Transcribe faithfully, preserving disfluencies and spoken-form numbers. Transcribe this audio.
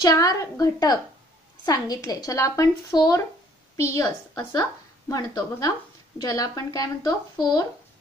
चार घटक सांगितले, ज्याला आपण four P S असं म्हणतो. बघा, ज्याला आपण काय म्हणतो? फोर.